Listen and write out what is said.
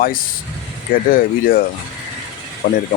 Voice கேட்டு video பண்ணியிருக்கேன்.